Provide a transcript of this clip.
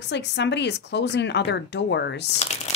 Looks like somebody is closing other doors.